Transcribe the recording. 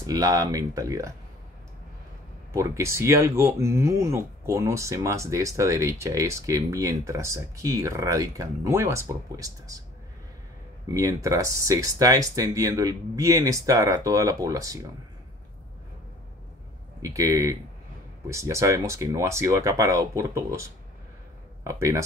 La mentalidad. Porque si algo uno conoce más de esta derecha es que mientras aquí radican nuevas propuestas, mientras se está extendiendo el bienestar a toda la población, y que pues ya sabemos que no ha sido acaparado por todos, apenas.